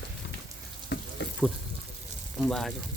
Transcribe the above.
พุ่น ผมว่าอยู่